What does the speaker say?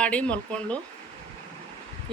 ಆಡಿ ಮಲ್ಕೊಂಡ್ಲು.